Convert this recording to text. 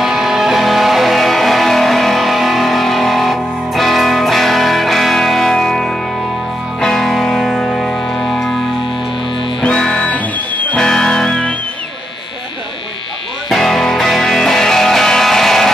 (no speech)